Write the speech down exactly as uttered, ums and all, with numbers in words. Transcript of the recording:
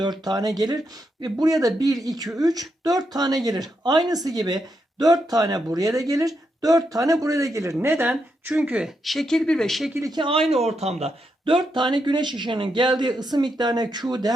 dört tane gelir. E buraya da bir, iki, üç, dört tane gelir. Aynısı gibi dört tane buraya da gelir. dört tane buraya da gelir. Neden? Çünkü şekil bir ve şekil iki aynı ortamda. dört tane güneş ışığının geldiği ısı miktarına Q der.